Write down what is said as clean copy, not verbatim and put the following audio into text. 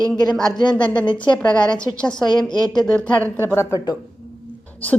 എങ്കിലും അർജുനൻ തന്റെ നിശ്ചയപ്രകാരം ശിക്ഷ സ്വയം ഏറ്റ് തീർത്ഥാടനത്തിന് പുറപ്പെട്ടു.